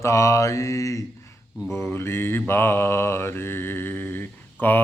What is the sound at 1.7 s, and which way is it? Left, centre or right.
Mantra, left.